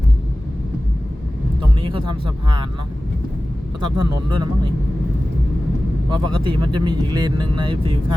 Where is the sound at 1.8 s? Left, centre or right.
Centre.